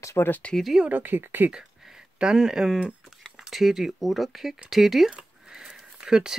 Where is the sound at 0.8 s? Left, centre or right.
Right.